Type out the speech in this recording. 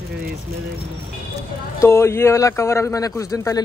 इसमें देख लो। तो ये वाला कवर अभी मैंने कुछ दिन पहले।